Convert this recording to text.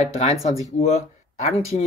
23 Uhr Argentinien.